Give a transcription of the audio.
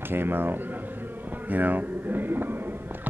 Came out, you know.